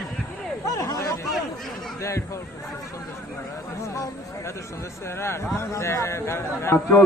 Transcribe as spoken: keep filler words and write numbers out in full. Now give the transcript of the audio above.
এত সুন্দর চেহারা। চল।